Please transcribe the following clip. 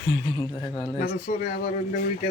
যাক, ভালো। না তো চোরে আবার ওইটা।